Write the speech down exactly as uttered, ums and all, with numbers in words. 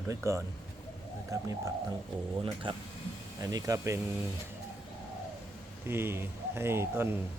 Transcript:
ไว้ก่อน นะครับนี่ผักตังโอนะครับ อันนี้ก็เป็น ที่ให้ต้น